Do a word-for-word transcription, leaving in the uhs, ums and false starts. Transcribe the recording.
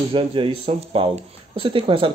Jundiaí, São Paulo. Você tem conversado